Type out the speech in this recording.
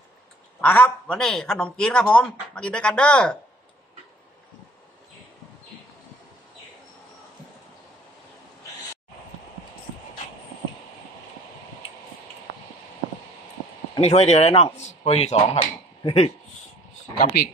มาครับ วันนี้ขนมจีนครับผม มากินด้วยกันเด้อ อันนี้ถ้วยเดียวเลยน้อง ถ้วยที่สองครับ กับพริก